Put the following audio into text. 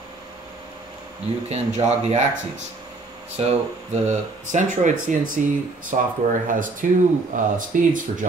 You can jog the axes. So the Centroid CNC software has two speeds for